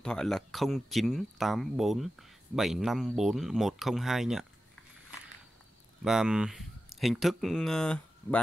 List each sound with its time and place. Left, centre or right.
0.0 s speech: centre
6.0 s speech: centre